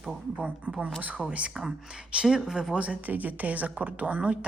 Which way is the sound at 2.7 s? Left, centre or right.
Right.